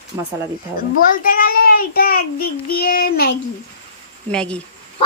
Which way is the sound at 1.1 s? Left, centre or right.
Left.